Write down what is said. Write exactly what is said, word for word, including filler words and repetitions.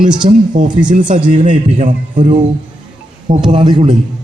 ലിസ്റ്റും ഓഫീസിൽ സജീവനെ ഏൽപ്പിക്കണം ഒരു മുപ്പതാം തീയതിക്കുള്ളിൽ.